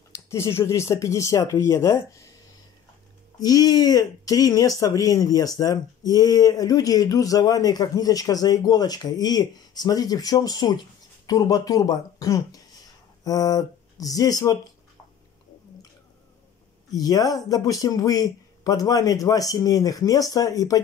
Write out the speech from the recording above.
1350 Е, да? И 3 места в реинвест, да? И люди идут за вами, как ниточка за иголочкой. И смотрите, в чем суть турбо-турбо. Здесь вот я, допустим, вы, под вами 2 семейных места, и под